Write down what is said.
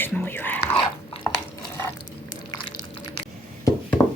Смачною.